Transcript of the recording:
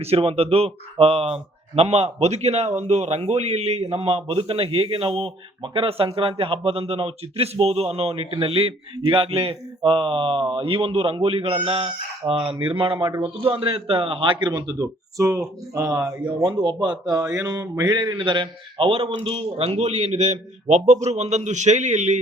ಬಿಡಿಸಿರುವಂತದ್ದು. ನಮ್ಮ ಬದುಕಿನ ಒಂದು ರಂಗೋಲಿಯಲ್ಲಿ ನಮ್ಮ ಬದುಕನ್ನ ಹೇಗೆ ನಾವು ಮಕರ ಸಂಕ್ರಾಂತಿ ಹಬ್ಬದಂದು ನಾವು ಚಿತ್ರಿಸಬಹುದು ಅನ್ನೋ ನಿಟ್ಟಿನಲ್ಲಿ ಈಗಾಗಲೇ ಈ ಒಂದು ರಂಗೋಲಿಗಳನ್ನ ನಿರ್ಮಾಣ ಮಾಡಿರುವಂತದ್ದು, ಅಂದ್ರೆ ಹಾಕಿರುವಂತದ್ದು. ಸೊ ಒಂದು ಒಬ್ಬ ಏನು ಮಹಿಳೆಯರೇನಿದ್ದಾರೆ, ಅವರ ಒಂದು ರಂಗೋಲಿ ಏನಿದೆ, ಒಬ್ಬೊಬ್ರು ಒಂದೊಂದು ಶೈಲಿಯಲ್ಲಿ.